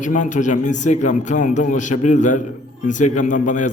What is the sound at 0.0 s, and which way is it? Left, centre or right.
A man's voice, left.